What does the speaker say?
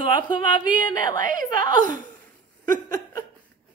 I put my VNLAs on.